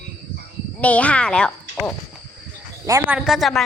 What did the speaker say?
Day 5แล้ว โอ้ และมันก็จะมา